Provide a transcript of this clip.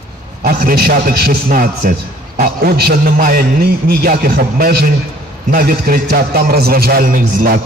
А Хрещатик 16. А отже, немає ніяких обмежень на відкриття там розважальних закладів.